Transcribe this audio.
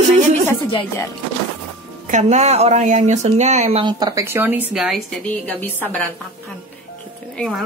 Warnanya bisa sejajar. Karena orang yang nyusunnya emang perfeksionis guys, jadi gak bisa berantakan gitu.